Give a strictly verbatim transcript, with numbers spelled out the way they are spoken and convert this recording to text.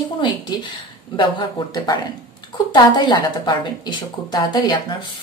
কোনো একটি ব্যবহার করতে পারেন। খুব তাড়াতাড়ি লাগাতে পারবেন। এসব খুব তাড়াতাড়ি আপনার।